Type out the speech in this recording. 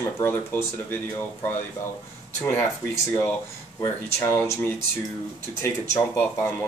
My brother posted a video probably about 2.5 weeks ago where he challenged me to take a jump up on one.